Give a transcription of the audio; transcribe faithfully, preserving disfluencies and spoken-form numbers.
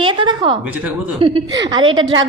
খেয়ে তো দেখো। বেঁচে থাকবো তো? আরে এটা ড্রাগন।